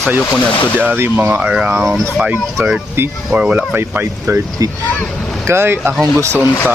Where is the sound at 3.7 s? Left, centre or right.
Right.